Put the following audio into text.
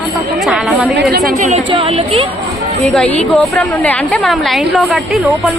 చాలా మందికి తెలుసు అనుకుంటా. వాళ్ళకి. ఇక ఈ గోపురం నుండి అంటే మనం లైన్ లో కట్టి లోపల.